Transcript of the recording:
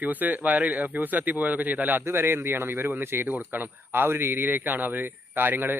Fuse കത്തി പോയതൊക്കെ ചെയ്താൽ അതുവരെ എന്ത് ചെയ്യണം, ഇവർ വന്ന് ചെയ്ത് കൊടുക്കണം. ആ ഒരു രീതിയിലേക്കാണ് അവർ കാര്യങ്ങൾ.